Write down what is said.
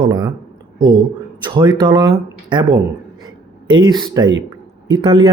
তলা ও 6তলা এবং H type Italian.